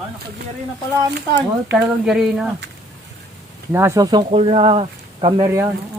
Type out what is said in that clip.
Ah, nakagiri na pala ano tayo. Oh, talagang giri na. Nasusungkol na kamer yan.